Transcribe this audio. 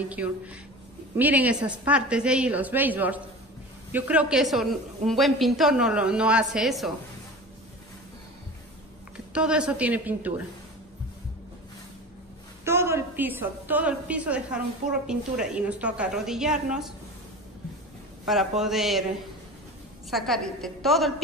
Manicure. Miren esas partes de ahí, los baseboards. Yo creo que eso, un buen pintor no hace eso. Que todo eso tiene pintura. Todo el piso dejaron pura pintura y nos toca arrodillarnos para poder sacar de todo el piso.